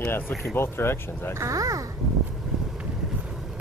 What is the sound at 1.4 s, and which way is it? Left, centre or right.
Speech, right.